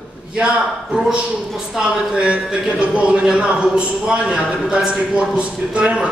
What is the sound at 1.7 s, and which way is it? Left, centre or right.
A man's voice, centre.